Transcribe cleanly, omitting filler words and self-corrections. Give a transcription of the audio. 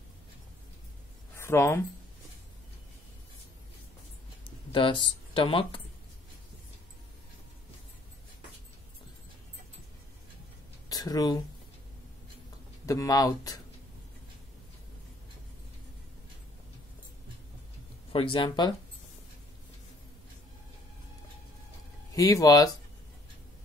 From the stomach through the mouth. For example, he was